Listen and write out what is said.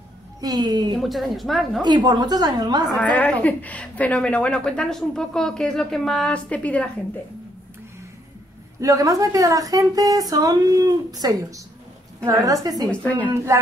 Y muchos años más, ¿no? Y por muchos años más, exacto. Fenómeno. Bueno, cuéntanos un poco qué es lo que más te pide la gente. Lo que más me pide la gente son sellos. La verdad es que sí. La